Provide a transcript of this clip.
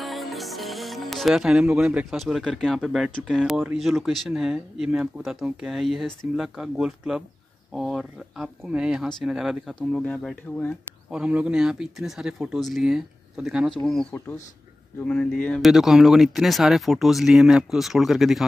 सो यार फाइनली हम लोगों ने ब्रेकफास्ट वगैरह करके यहाँ पे बैठ चुके हैं। और ये जो लोकेशन है ये मैं आपको बताता हूँ क्या है। ये है शिमला का गोल्फ क्लब और आपको मैं यहाँ से नज़ारा दिखाता हूँ। हम लोग यहाँ बैठे हुए हैं और हम लोगों ने यहाँ पे इतने सारे फ़ोटोज़ लिए हैं, तो दिखाना चाहूँगा वो फ़ोटोज़ जो मैंने लिए हैं। ये देखो हम लोगों ने इतने सारे फ़ोटोज़ लिए हैं, मैं आपको स्क्रॉल करके दिखा।